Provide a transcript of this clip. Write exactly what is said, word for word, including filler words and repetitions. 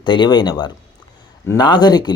తెలివైన వారు, నాగరికులు.